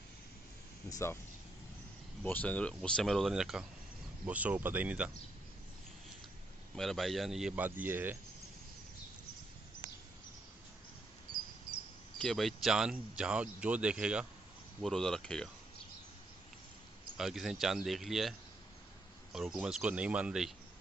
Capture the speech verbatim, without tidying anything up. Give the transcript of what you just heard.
इंसाफ। बहुत से गुस्से में रोज़ा नहीं रखा, बहुत से को पता ही नहीं था। मेरा भाईजान ये बात ये है कि भाई चांद जहाँ जो देखेगा वो रोज़ा रखेगा। अगर किसी ने चांद देख लिया है और हुकूमत उसको नहीं मान रही।